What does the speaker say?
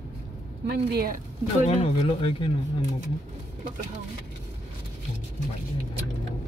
មិញវា អង្គុយ នោះវាលក់អីគេនោះមុខ បុកល្ហុង បាច់។